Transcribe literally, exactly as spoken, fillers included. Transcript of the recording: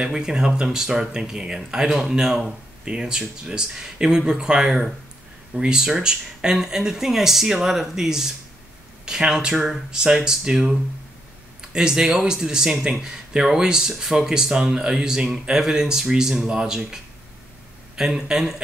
That we can help them start thinking again. I don't know the answer to this. It would require research. And, and the thing I see a lot of these counter sites do is they always do the same thing. They're always focused on uh, using evidence, reason, logic. And, and,